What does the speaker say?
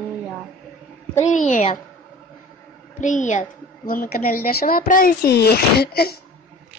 Я. Привет! Привет! Вы на канале Даша Вопросик.